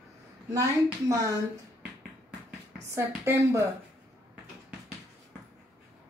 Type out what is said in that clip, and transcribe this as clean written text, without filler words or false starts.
Ninth month, September.